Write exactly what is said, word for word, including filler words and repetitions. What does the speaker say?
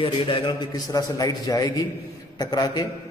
रे डायग्राम की किस तरह से लाइट जाएगी टकरा के।